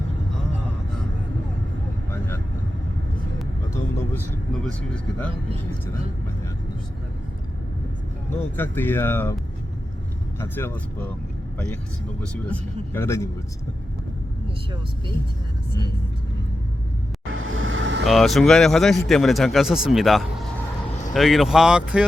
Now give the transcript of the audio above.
А, да. Понятно. Потом в Новосибирске, да, едете, да? Понятно. Ну, как-то я хотелось бы поехать в Новосибирск когда-нибудь. Еще успеете, наверное, съездить. 중간에 화장실 때문에 잠깐 섰습니다. 여기는 화학.